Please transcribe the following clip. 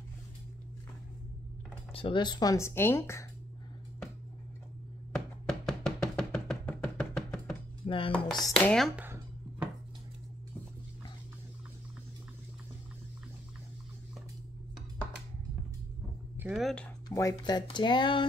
So this one's ink. Then we'll stamp. Good. Wipe that down.